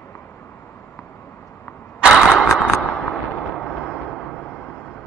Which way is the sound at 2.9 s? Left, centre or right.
Centre.